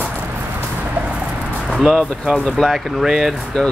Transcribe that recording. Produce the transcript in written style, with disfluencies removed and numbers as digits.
Love the color of the black and red. Goes